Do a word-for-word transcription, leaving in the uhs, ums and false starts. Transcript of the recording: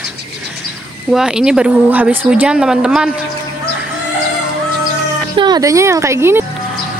Wah, ini baru habis hujan teman-teman. Nah, adanya yang kayak gini.